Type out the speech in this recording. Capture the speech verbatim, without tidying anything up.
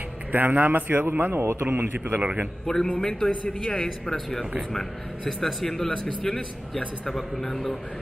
¿Nada más Ciudad Guzmán o otros municipios de la región? Por el momento ese día es para Ciudad okay. Guzmán. Se está haciendo las gestiones, ya se está vacunando.